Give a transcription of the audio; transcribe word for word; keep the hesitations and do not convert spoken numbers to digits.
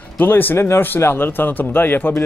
Dolayısıyla Nerf silahları tanıtımı da yapabilirim.